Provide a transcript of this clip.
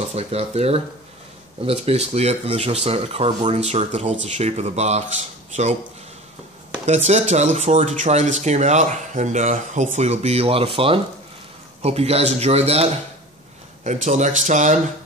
Stuff like that there. And that's basically it. And there's just a cardboard insert that holds the shape of the box. So that's it. I look forward to trying this game out, and hopefully it'll be a lot of fun. Hope you guys enjoyed that. Until next time.